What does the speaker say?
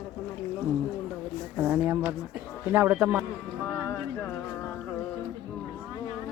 അതാണ് ഞാൻ പറഞ്ഞത്. പിന്നെ അവിടുത്തെ.